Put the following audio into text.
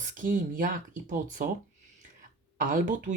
Z kim, jak i po co. Albo tu